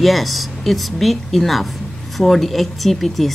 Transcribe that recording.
Yes, it's big enough for the activities.